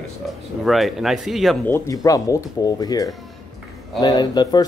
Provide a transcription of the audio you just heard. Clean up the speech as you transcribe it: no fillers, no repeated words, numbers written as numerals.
Stuff. So. Right, and I see you brought multiple over here. The first